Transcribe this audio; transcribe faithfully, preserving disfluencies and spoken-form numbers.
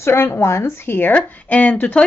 Certain ones here. And to tell